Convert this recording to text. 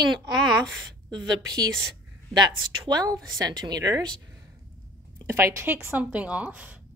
Off the piece that's 12 centimeters, if I take something off,